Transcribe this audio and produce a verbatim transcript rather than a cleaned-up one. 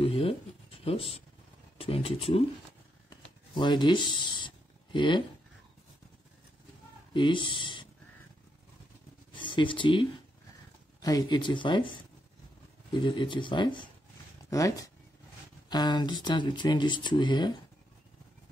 Here is just twenty-two, while this here is fifty, eighty-five, it is eighty-five, right? And distance between these two here.